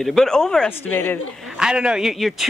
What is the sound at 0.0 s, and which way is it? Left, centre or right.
A man's voice, centre.